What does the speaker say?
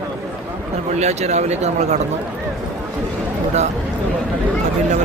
വെള്ളിയാഴ്ച രാവിലേക്ക് നമ്മൾ കടന്നു. ഇവിടെ റബീഉൽ.